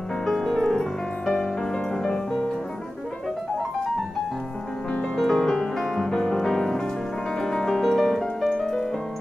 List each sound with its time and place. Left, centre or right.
0.2 s music: centre
5.1 s music: centre
7.3 s piano: centre